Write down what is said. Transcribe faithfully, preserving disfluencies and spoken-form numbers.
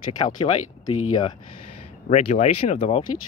To calculate the uh, regulation of the voltage.